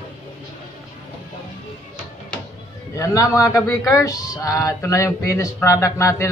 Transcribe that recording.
Yan na mga kabikers, ito na yung finished product natin.